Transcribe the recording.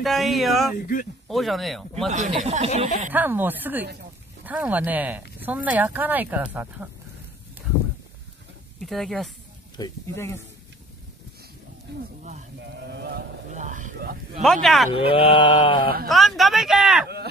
だいいよ。おじゃねえよ。お前食えねえよ。タンもうすぐ、タンはね、そんな焼かないからさ、タン。いただきます。はい。いただきます。マジうわタン食べて。